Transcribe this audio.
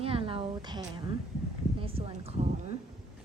เนี่ยเราแถม ในส่วนของ